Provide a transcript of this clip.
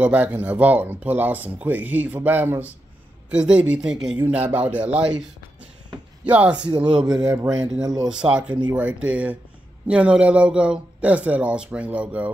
Go back in the vault and pull out some quick heat for Bammers, because they be thinking you not about that life. Y'all see a little bit of that branding, that little Saucony right there. You know that logo? That's that Offspring logo.